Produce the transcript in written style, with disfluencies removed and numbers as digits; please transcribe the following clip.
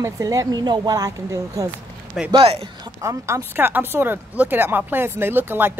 And let me know what I can do, because but I'm sort of looking at my plants and they looking like